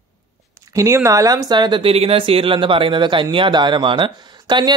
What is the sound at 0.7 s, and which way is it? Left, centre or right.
Speech, right.